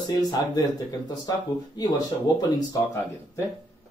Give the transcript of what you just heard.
Sales ಆಗದೆ ಇರತಕ್ಕಂಥ stock ಈ ವರ್ಷ ಓಪನಿಂಗ್ ಸ್ಟಾಕ್ ಆಗಿರುತ್ತೆ.